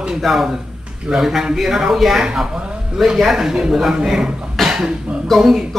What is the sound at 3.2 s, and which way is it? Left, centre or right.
Speech, centre.